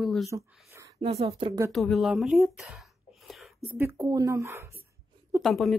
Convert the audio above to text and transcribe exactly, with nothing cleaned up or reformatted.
Выложу. На завтрак готовила омлет с беконом. Ну, там помидоры.